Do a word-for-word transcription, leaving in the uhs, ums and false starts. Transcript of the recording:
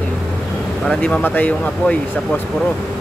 Para hindi mamatay yung apoy sa posporo.